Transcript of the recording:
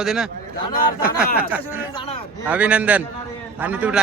दे ना. अभिनंदन. आणि तू.